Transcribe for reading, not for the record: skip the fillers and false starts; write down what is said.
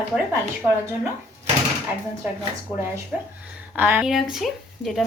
তারপরে পালিশ করার জন্য অ্যাডভান্স করে আসবে। আর আমি রাখছি যেটা।